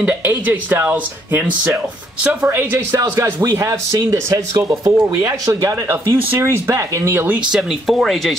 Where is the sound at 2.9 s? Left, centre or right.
Right.